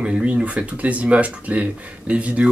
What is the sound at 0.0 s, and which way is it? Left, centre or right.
Speech, centre.